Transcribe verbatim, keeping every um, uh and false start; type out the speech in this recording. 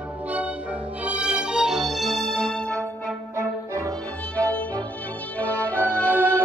(no speech)